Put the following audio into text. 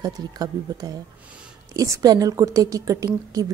का तरीका भी बताया। इस फ्लैनल कुर्ते की कटिंग की।